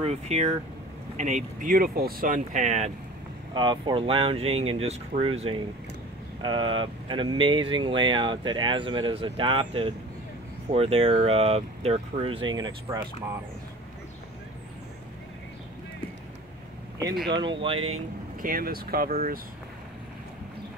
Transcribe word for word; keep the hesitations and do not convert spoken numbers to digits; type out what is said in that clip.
Roof here, and a beautiful sun pad uh, for lounging and just cruising. Uh, an amazing layout that Azimut has adopted for their, uh, their cruising and express models. In-gunnel lighting, canvas covers.